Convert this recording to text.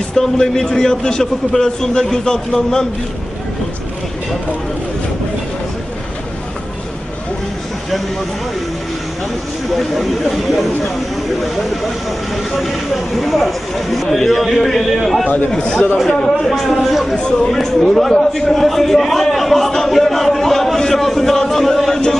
İstanbul Emniyeti'nin yaptığı şafak operasyonunda gözaltına alınan bir Hadi ıssız adam geliyor. İstanbul Emniyeti'nin yaptığı şafak operasyonunda.